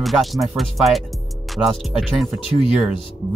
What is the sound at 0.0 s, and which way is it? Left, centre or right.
Speech, centre.